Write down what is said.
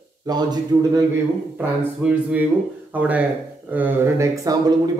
Longitudinal വേവും transverse വേവും. അവിടെ രണ്ട് എക്സാമ്പിളും കൂടി.